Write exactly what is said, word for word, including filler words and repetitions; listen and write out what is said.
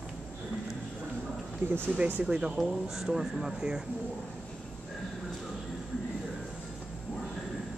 You can see basically the whole store from up here.